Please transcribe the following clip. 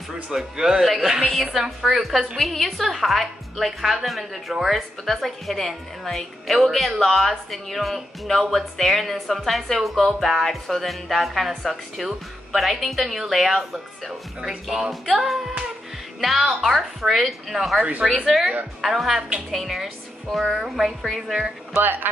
Fruits look good. Like, let me eat some fruit. Because we used to have them in the drawers, but that's like hidden and like it will get lost and you don't know what's there, and then sometimes it will go bad, so then that kind of sucks too. But I think the new layout looks so freaking good. Now our fridge, no, our freezer. Yeah. I don't have containers for my freezer, but